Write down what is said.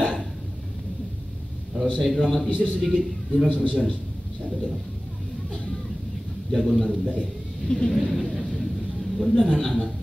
Kalau saya dramatisir sedikit, dia bilang sama si Yohanes, siapa tuh? Jagoan Marunda ya? Kok bilang anak-anak?